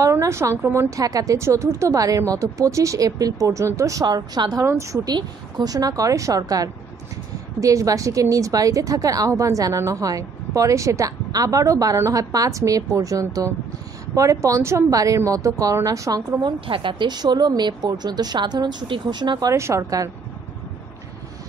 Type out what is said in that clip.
Corona সংক্রমণ ঠেকাতে চতুর্থবারের মতো ২৫ এপ্রিল পর্যন্ত সাধারণ ছুটি ঘোষণা করে সরকার। দেশবাসীকে নিজ বাড়িতে থাকার আহ্বান জানানো হয়। পরে সেটা আবারও বাড়ানো হয় ৫ মে পর্যন্ত। পরে পঞ্চমবারের মতো করোনা সংক্রমণ ঠেকাতে ১৬ মে পর্যন্ত সাধারণ ছুটি ঘোষণা করে সরকার।